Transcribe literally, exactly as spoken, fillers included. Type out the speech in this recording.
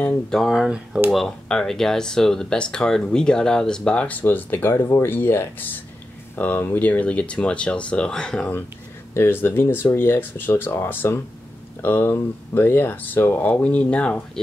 Darn, oh well. Alright guys, so the best card we got out of this box was the Gardevoir E X. Um, we didn't really get too much else though. um, there's the Venusaur E X, which looks awesome. Um, but yeah, so all we need now